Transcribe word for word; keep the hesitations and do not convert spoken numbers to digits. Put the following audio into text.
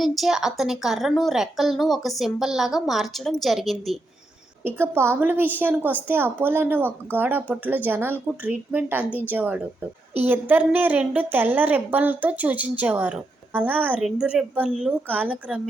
నుంచే అతని కర్రను, రెక్కలను ఒక సింబల్ లాగా మార్చడం జరిగింది. ఇక పాముల విషయానికి వస్తే అపోలో అనే ఒక గాడ్ అప్పట్లో జనాలకు ట్రీట్మెంట్ అందించేవాడు. ఈ ఇద్దరిని రెండు తెల్ల రిబ్బన్లతో సూచించేవారు. అలా ఆ రెండు రిబ్బన్లు కాలక్రమేణా.